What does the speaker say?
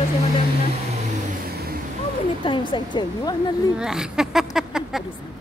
Si Madam na. How many times I tell you, Annalie?